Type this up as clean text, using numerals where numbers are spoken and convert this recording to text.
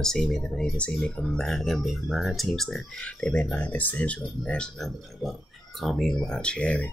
See me, they don't even see me come back and be on my team snap. They been like the essential measures. I'm like, well, call me Wild Cherry.